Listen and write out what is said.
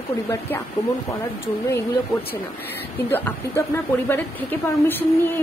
পরিবারকে আক্রমণ করার জন্য এগুলো করছে না, কিন্তু আপনি তো আপনার পরিবারের থেকে পারমিশন নিয়ে।